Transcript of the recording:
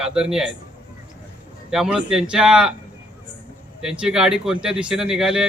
आदरणीय आहेत, त्यामुळं त्यांची गाडी कोणत्या दिशेने निघाली.